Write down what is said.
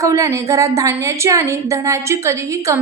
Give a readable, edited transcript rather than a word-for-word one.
दाखवल्याने घरात धान्याची आणि धनाची कधीही कमतरता.